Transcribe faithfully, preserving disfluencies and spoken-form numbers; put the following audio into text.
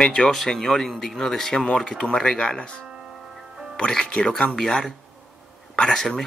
Yo, Señor, indigno de ese amor que tú me regalas, por el que quiero cambiar para ser mejor.